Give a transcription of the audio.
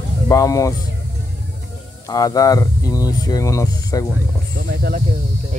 Vamos a dar inicio en unos segundos.